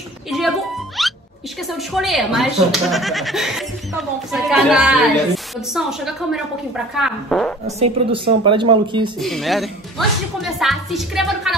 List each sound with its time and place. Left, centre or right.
0.3 s speech: centre
7.6 s speech: centre
9.2 s speech: centre